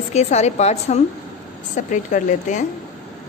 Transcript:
इसके सारे पार्ट्स हम सेपरेट कर लेते हैं।